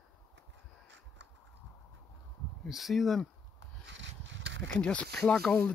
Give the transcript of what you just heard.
You see them? I can just pluck all the